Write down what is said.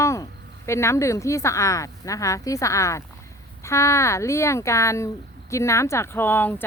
เป็นน้ำดื่มที่สะอาดนะคะ ที่สะอาด ถ้าเลี่ยงการกินน้ำจากคลอง